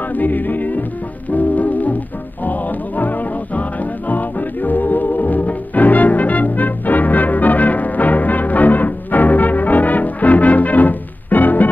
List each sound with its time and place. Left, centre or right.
0.1 s music: left